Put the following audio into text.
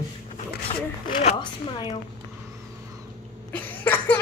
Make sure we all smile.